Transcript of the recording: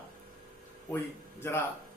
ওই যারা